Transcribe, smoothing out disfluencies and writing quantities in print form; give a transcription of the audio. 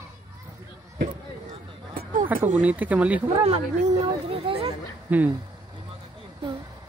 Ako guniti kay malihok. Mura magminaw diri sir.